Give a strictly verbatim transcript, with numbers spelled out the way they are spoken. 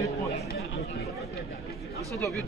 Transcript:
Instead of you.